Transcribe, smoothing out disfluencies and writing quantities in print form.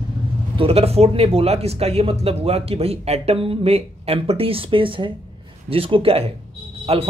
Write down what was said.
तो रदरफोर्ड ने बोला कि इसका यह मतलब हुआ कि भाई एटम में एम्प्टी स्पेस है जिसको क्या है, अल्फा।